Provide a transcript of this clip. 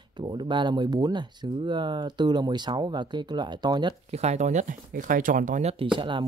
Cái bộ thứ ba là 14 này, thứ tư là 16 và cái loại to nhất, cái khay to nhất này, cái khay tròn to nhất thì sẽ là.